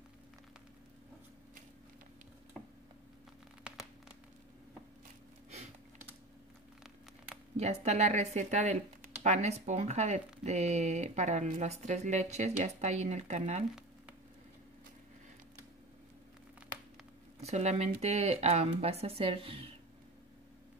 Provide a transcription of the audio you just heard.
Ya está la receta del pan esponja para las tres leches, ya está ahí en el canal. Solamente vas a hacer.